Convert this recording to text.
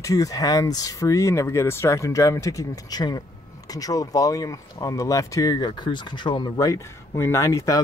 Bluetooth hands-free, never get distracted driving. You can control the volume on the left here. You got cruise control on the right. Only 90,000.